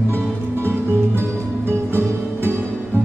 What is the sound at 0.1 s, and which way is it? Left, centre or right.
Music, right.